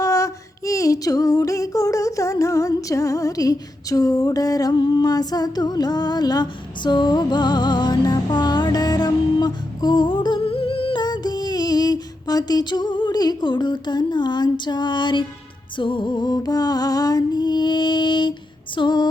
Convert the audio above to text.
ఈ చూడి కొడుతనాంచారి చూడరమ్మ సతులాల శోభాన పాడరమ్మ కూడున్నది పతి చూడి కొడుతనాంచారి శోభానే.